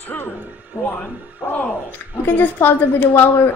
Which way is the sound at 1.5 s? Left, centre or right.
Left.